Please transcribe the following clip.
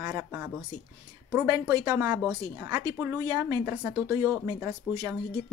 Pangarap, mga bossing. Proven po ito, mga bossing. Ang ating po luya, mentras natutuyo, mentras po siyang higit.